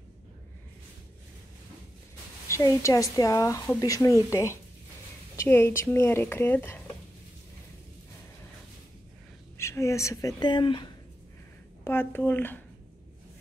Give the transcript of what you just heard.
Și aici astea obișnuite. Ce e aici? Miere, cred. Și ia să vedem patul.